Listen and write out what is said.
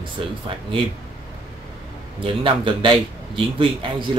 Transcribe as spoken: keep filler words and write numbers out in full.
Xử phạt nghiêm. Những năm gần đây, diễn viên Angela.